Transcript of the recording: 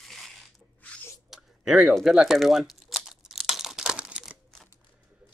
Here we go. Good luck, everyone.